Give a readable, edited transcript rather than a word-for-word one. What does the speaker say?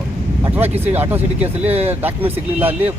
Atrocity ಕೇಸಲ್ಲಿ document ಸಿಗಲಿಲ್ಲ ಅಲ್ಲಿ.